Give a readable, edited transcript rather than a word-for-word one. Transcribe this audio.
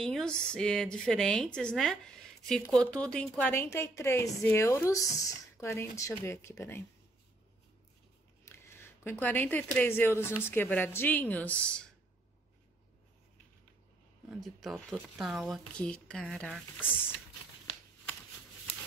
Diferentes, né? Ficou tudo em 43 euros. 40, deixa eu ver aqui, peraí. Ficou em 43 euros e uns quebradinhos. Onde tá o total aqui, caracas?